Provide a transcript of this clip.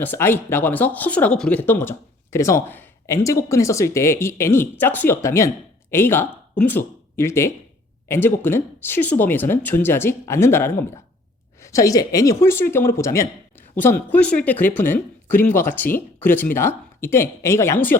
i라고 하면서 허수라고 부르게 됐던 거죠. 그래서 n제곱근 했었을 때 이 n이 짝수였다면 a가 음수일 때 n제곱근은 실수 범위에서는 존재하지 않는다라는 겁니다. 자, 이제 n이 홀수일 경우를 보자면 우선 홀수일 때 그래프는 그림과 같이 그려집니다. 이때 a가 양수였.